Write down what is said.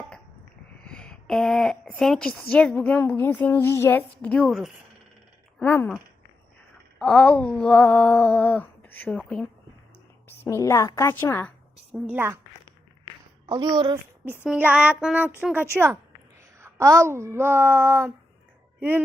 Seni keseceğiz bugün. Bugün seni yiyeceğiz. Gidiyoruz. Tamam mı? Allah. Dur şöyle koyayım. Bismillah. Kaçma. Bismillah. Alıyoruz. Bismillah. Ayaklarından tutun, kaçıyor. Allah.